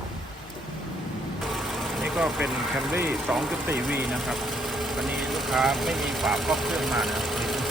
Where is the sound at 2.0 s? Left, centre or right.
Centre.